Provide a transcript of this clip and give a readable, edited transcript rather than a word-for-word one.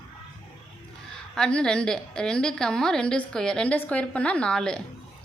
அடுத்து 2, 2 கம்மா 2 square, 2 square பண்ணால் 4.